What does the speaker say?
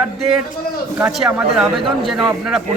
কাছে আমাদের আবেদন যেন আপনারা।